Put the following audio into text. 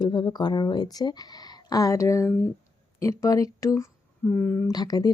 ভাবে করা রয়েছে। আর এরপর একটু ঢাকা দিয়ে।